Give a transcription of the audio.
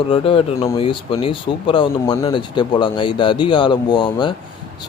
Rotavator நம்ம use பண்ணி சூப்பராக வந்து மண் அணைச்சிட்டே போகலாங்க. இது அதிக ஆழம் போகாமல்.